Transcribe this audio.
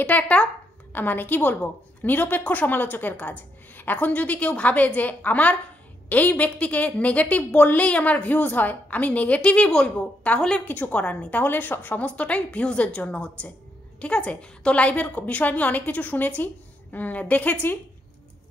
এটা একটা মানে কি বলবো, নিরপেক্ষ সমালোচকের কাজ। এখন যদি কেউ ভাবে যে আমার এই ব্যক্তিকে নেগেটিভ বললেই আমার ভিউজ হয়, আমি নেগেটিভই বলবো, তাহলে কিছু করার নেই, তাহলে সমস্তটাই ভিউজের জন্য হচ্ছে, ঠিক আছে? তো লাইভের বিষয় নিয়ে অনেক কিছু শুনেছি, দেখেছি।